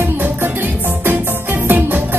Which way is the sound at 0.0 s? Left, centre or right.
Right.